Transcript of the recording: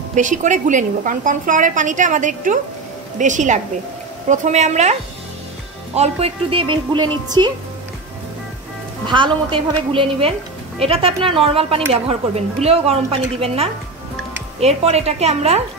বেশি করে গুলে নিব, কারণ কর্নফ্লাওয়ারের পানিটা আমাদের একটু বেশি লাগবে। প্রথমে আমরা অল্প একটু দিয়ে গুলে নিচ্ছি। ভালো মতো এইভাবে গুলে নেবেন। এটাতে আপনারা নর্মাল পানি ব্যবহার করবেন, ভুলেও গরম পানি দিবেন না। এরপর এটাকে আমরা